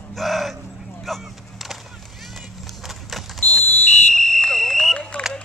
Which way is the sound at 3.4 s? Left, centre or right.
Left.